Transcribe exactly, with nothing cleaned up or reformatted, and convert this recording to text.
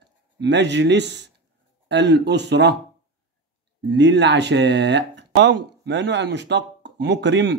مجلس الأسرة للعشاء. أو ما نوع المشتق مكرم؟